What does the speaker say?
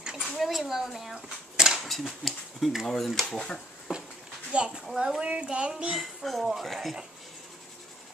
It's really low now. Lower than before? Yes, lower than before. Okay.